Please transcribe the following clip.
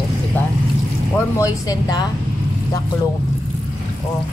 Diba? Or moisten the clove. Oh.